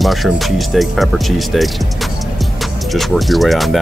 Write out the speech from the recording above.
Mushroom cheesesteak, pepper cheesesteak. Just work your way on down.